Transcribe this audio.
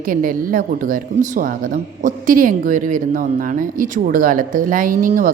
എന്റെ എല്ലാ കൂട്ടുകാർക്കും സ്വാഗതം. ഒത്തിരി എൻക്വയറി വരുന്ന ഒന്നാണ് ഈ ചൂട് കാലത്ത് ലൈനിങ്.